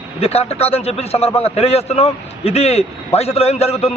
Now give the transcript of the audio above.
ఇది కరెక్ట్ కాదని చెప్పి సందర్భంగా తెలియజేస్తున్నాం. ఇది భవిష్యత్తులో ఏం జరుగుతుందో.